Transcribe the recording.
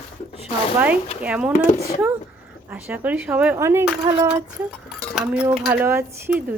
সবাই কেমন আছো? আশা করি সবাই অনেক ভালো আছো। আমিও ভালো আছি।